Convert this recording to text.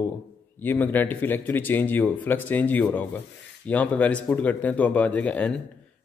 ये magnetic field actually change ही हो, flux change ही हो रहा होगा। यहाँ पे वैल्यूज पुट करते हैं तो अब आ जाएगा एन।